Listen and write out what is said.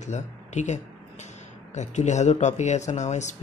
ठीक आहे. ॲक्च्युली हा जो टॉपिक आहे याचं नाव आहे.